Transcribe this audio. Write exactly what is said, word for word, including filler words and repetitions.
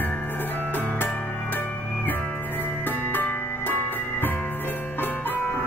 (no speech)